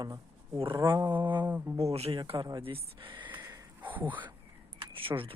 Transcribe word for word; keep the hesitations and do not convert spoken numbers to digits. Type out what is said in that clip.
Ура! Боже, яка радість! Хух. Що ж,